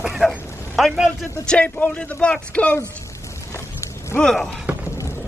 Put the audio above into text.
I melted the tape holding the box closed. Ugh.